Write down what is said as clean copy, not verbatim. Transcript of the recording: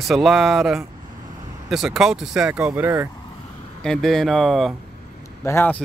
It's a cul-de-sac over there, and then the house.